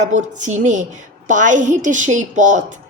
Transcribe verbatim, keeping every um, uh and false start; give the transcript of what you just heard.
বরাবর চিনে পায়ে হেঁটে সেই পথ।